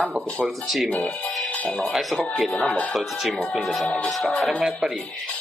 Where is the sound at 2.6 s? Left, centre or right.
Centre.